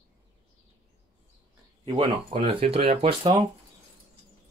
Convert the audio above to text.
Y bueno, con el filtro ya puesto,